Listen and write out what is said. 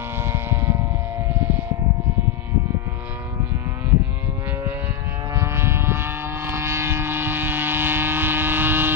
(no speech)